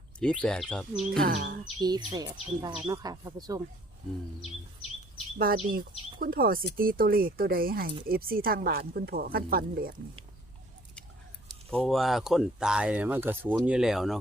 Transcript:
ผีแฝดครับ ค่ะ ผีแฝดเพิ่นว่าเนาะค่ะท่านผู้ชม อืม บาดนี้คุณพ่อสิตีตัวเลขตัวใดให้ FC ทางบ้านคุณพ่อคันฝันแบบนี้ เพราะว่าคนตายเนี่ยมันก็ศูนย์อยู่แล้วเนาะ